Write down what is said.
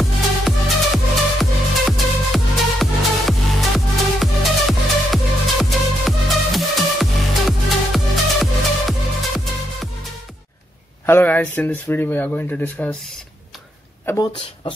Hello guys, in this video we are going to discuss about a